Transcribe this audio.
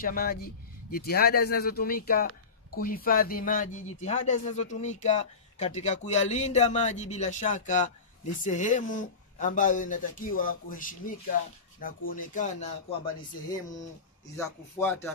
Maji, jitihada zinazotumika kuhifadhi maji, jitihada zinazotumika katika kuyalinda maji, bila shaka ni sehemu ambayo inatakiwa kuheshimika na kuonekana kwamba ni sehemu za kufuata.